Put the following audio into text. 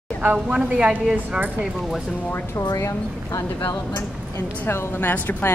One of the ideas at our table was a moratorium on development until the master plan.